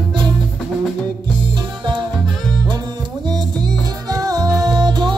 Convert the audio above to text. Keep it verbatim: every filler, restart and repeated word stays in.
Muñequita, oh mi muñequita, yo.